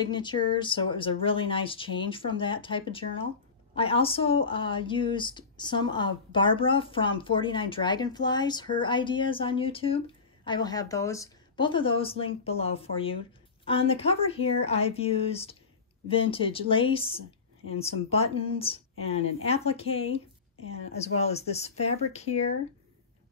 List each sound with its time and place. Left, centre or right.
0.0 s speech: centre